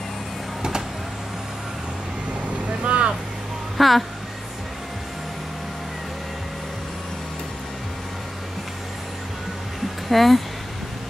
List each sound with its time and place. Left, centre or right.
0.6 s vehicle: right
2.4 s vehicle: right
3.7 s speech: centre
10.0 s speech: centre